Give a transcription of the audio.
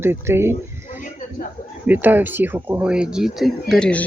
Дітей. Вітаю всіх, у кого є діти. Бережіть.